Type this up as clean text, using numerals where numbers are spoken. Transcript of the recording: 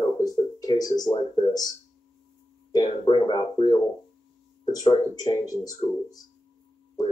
Hope is that cases like this can bring about real constructive change in the schools.